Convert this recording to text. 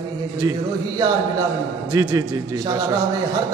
ہے جو جی۔ اے روہی یار ملاوݨی ہے۔ جی، جی، جی، جی۔ شالا رہوے ہر